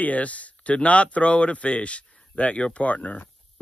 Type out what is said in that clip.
To not throw at a fish that your partner